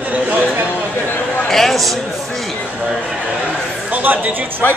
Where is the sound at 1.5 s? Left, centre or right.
Centre.